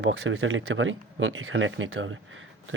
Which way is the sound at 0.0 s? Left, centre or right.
Right.